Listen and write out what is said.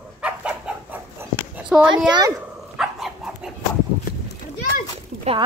Sonia.